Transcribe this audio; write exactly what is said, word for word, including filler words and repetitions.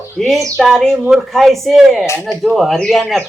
ઈ તારી મૂર્ખાઈ છે. અને જો હરિયાને.